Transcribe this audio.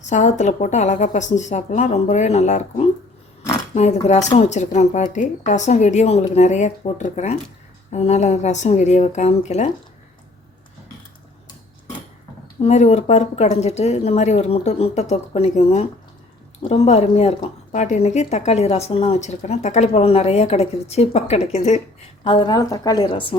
சாதத்தில் போட்டு அழகாக பிசைஞ்சு சாப்பிட்லாம், ரொம்பவே நல்லாயிருக்கும். நான் இதுக்கு ரசம் வச்சுருக்கிறேன் பாட்டி. ரசம் வீடியோ உங்களுக்கு நிறைய போட்டிருக்கிறேன், அதனால் ரசம் வீடியோவை காமிக்கலை. இந்த மாதிரி ஒரு பருப்பு கடைஞ்சிட்டு இந்த மாதிரி ஒரு முட்டை தொக்கு பண்ணிக்கோங்க, ரொம்ப அருமையாக இருக்கும். பாட்டி இன்றைக்கி தக்காளி ரசம் தான் வச்சுருக்கிறேன். தக்காளி பழம் நிறையா கிடைக்கிது, சீப்பாக கிடைக்கிது, அதனால் தக்காளி ரசம்.